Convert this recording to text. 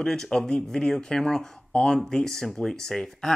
Footage of the video camera on the SimpliSafe app.